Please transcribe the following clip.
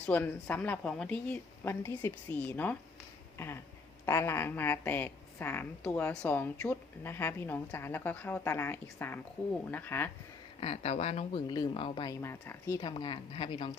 ส่วนสำหรับของวันที่ 14 เนาะ ตารางมาแตก 3 ตัว 2 ชุดนะคะ พี่น้องจ๋าแล้วก็เข้าตารางอีก 3 คู่นะคะ แต่ว่าน้องหวึงลืมเอาใบมาจากที่ทำงานนะคะพี่น้อง